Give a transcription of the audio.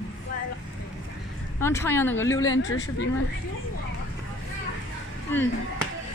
然后尝一下那个榴莲芝士饼来。嗯。